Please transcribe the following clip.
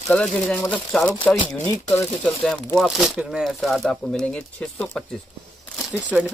Colour देखे जाएंगे, मतलब चारों चारों यूनिक कलर से चलते हैं, वो आपको इसके में साथ आपको मिलेंगे 625, 625।